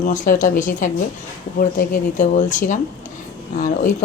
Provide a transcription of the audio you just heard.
মশলাটা বেশি থাকবে, উপর থেকে দিতে বলছিলাম। আর ওই।